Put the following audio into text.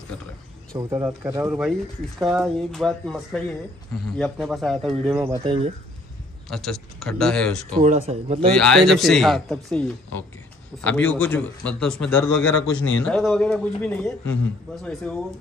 कर रहे हैं। चौथा दांत कर रहा है। और भाई इसका एक बात मसला ये है, ये अपने पास आया था, वीडियो में बताएंगे। अच्छा, खड्डा है उसको। थोड़ा सा है, मतलब पहले ये आए जब से ही है? हाँ, तब से ही है। ओके, अभी वो कुछ मतलब उसमें दर्द वगैरह कुछ नहीं है ना? दर्द वगैरह कुछ भी नहीं है, बस वैसे वो।